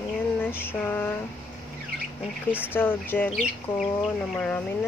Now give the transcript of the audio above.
Ayan na siya. Ang crystal jelly ko na marami na.